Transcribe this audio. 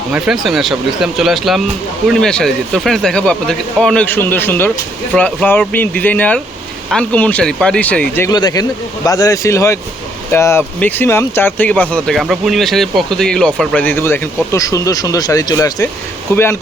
My friends, আমি আশরাফুল ইসলাম চলে আসলাম পূর্ণিমা শাড়িতে। তো ফ্রেন্ডস, দেখাবো আপনাদেরকে অনেক সুন্দর সুন্দর flower print designer uncommon sari, party sari, যেগুলো দেখেন বাজারে সেল হয় ম্যাক্সিমাম 4 থেকে 5 হাজার টাকা। আমরা পূর্ণিমা শাড়ির পক্ষ থেকে এগুলো অফার প্রাইস দিয়ে দেবো। দেখেন কত সুন্দর সুন্দর শাড়ি চলে আসছে, খুবই।